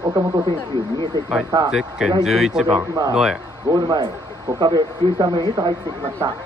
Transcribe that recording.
岡本選手見えてきました。はい、ゼッケン11番ノエ。ゴール前、小壁急斜面へと入ってきました。